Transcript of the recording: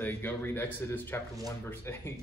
Go read Exodus chapter 1, verse 8.